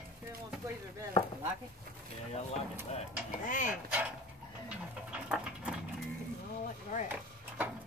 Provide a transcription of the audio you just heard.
She didn't want to squeeze her better. Like it? Yeah, I gotta lock it back. Dang. All that grass.